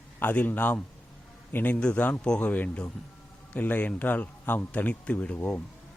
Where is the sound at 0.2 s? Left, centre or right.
Left.